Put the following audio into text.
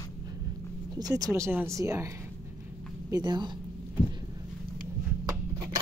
Sa itsura sa CR. Bidaw.